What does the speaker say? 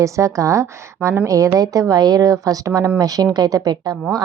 వేసాక మనం ఏదైతే వైర్ ఫస్ట్ మనం మెషిన్కి అయితే పెట్టామో.